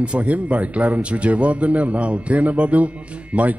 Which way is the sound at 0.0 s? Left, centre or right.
Right.